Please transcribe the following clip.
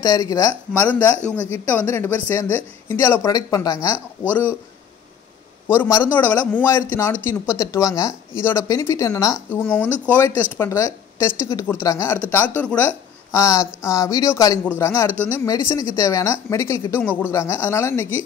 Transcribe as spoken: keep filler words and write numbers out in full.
தயாரிக்கிற மருந்தை இவங்க கிட்ட வந்து ரெண்டு பேர் சேர்ந்து இந்தியாவில் ப்ரொடக்ட் பண்ணுறாங்க. ஒரு ஒரு மருந்தோட விலை மூவாயிரத்தி நானூற்றி முப்பத்தெட்டு ரூபாங்க. இதோட பெனிஃபிட் என்னென்னா, இவங்க வந்து கோவிட் டெஸ்ட் பண்ணுற டெஸ்ட்டு கிட்டு கொடுத்துறாங்க. அடுத்து டாக்டர் கூட வீடியோ காலிங் கொடுக்குறாங்க. அடுத்து வந்து மெடிசனுக்கு தேவையான மெடிக்கல் கிட்டு இவங்க கொடுக்குறாங்க. அதனால் இன்றைக்கி.